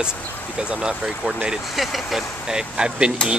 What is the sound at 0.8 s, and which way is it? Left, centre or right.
Speech, centre.